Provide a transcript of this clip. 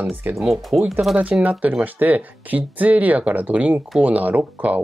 んですけども、こういった形になっておりまして、キッズエリアからドリンクコーナー、ロッカー、